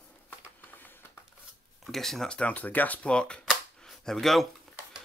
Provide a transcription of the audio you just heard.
I'm guessing that's down to the gas block. There we go.